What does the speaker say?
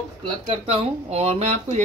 plug करता हूँ और मैं आपको ये